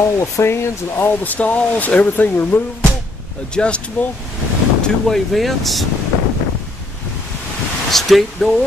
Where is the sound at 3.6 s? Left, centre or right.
Centre.